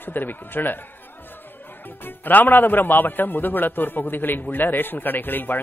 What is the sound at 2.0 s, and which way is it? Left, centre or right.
A man's voice, left.